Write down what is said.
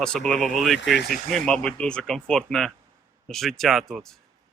Особливо великої з дітьми, мабуть, дуже комфортне життя тут.